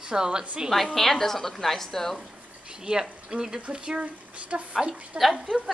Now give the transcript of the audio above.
So let's see. My hand doesn't look nice though. Yep. You need to put your stuff. I do put.